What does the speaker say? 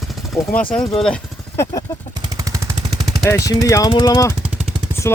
Okumazsanız böyle. Evet, şimdi yağmurlama.